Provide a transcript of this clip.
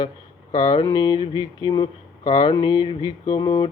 কার্নির্ভিকমোটা।